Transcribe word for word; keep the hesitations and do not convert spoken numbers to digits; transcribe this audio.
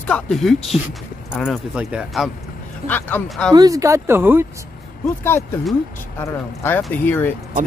Got the hooch? I don't know if it's like that. I'm, I, I'm, I'm Who's got the hooch? Who's got the hooch? I don't know. I have to hear it.